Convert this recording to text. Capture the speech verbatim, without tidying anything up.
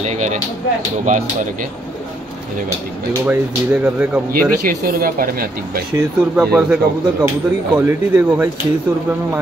करे दो बास फर्क है। ये देखो अतीक भाई। देखो भाई, जीरे कर रहे कबूतर। ये भी छह सौ रुपया पर में अतीक भाई। छह सौ रुपया पर से कबूतर। कबूतर की क्वालिटी देखो भाई, छह सौ रुपये में।